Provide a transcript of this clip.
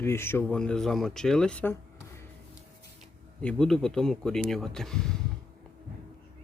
Дві, щоб вони замочилися. І буду потім укорінювати.